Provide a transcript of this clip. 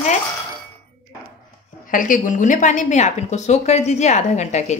है। हल्के गुनगुने पानी में आप इनको सोक कर दीजिए आधा घंटा के लिए।